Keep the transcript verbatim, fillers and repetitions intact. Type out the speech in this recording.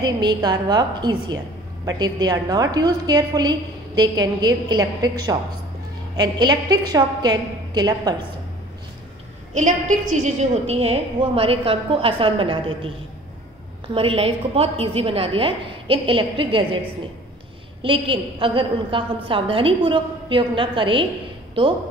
They make our work easier, but if they are not used carefully, they can give electric shocks. An electric shock can kill a person. Electric चीज़ें जो होती हैं वो हमारे काम को आसान बना देती हैं, हमारी लाइफ को बहुत इजी बना दिया है इन इलेक्ट्रिक गैजेट्स ने। लेकिन अगर उनका हम सावधानीपूर्वक उपयोग ना करें तो।